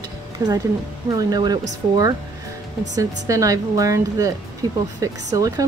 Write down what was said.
because I didn't really know what it was for. And since then I've learned that people fix silicone